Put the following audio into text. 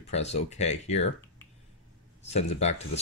Press OK here. Sends it back to the